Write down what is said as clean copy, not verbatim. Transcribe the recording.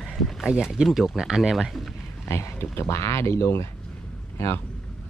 Ây da, dính chuột nè anh em ơi. Đây, chuột cho bá đi luôn rồi. Thấy không?